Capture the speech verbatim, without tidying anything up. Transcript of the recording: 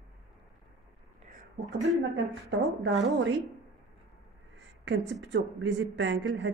وقبل ما كنقطعو ضروري كنثبتو ب les épingles هاد.